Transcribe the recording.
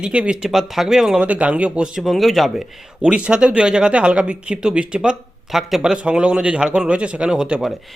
এদিকে বৃষ্টিপাত থাকবে এবং আমাদের গাঙ্গেয় পশ্চিমবঙ্গেও যাবে। উড়িষ্যাতেও দু এক জায়গাতে হালকা বিক্ষিপ্ত বৃষ্টিপাত থাকতে পারে, সংলগ্ন যে ঝাড়খণ্ড রয়েছে সেখানে হতে পারে।